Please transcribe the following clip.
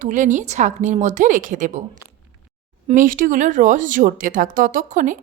তুলে নিয়ে ছাঁকনির মধ্যে রেখে দেব। মিষ্টিগুলোর রস ঝরতে থাক, ততক্ষণে।